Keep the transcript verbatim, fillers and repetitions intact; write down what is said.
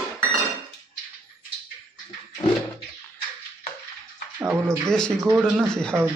આ ઓલો દેશી ગોળ નથી હાવ.